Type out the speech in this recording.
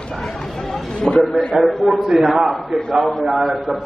मगर मैं एयरपोर्ट से यहाँ आपके गांव में आया तब।